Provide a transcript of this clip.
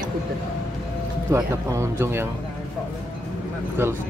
Itu ada pengunjung yang jual.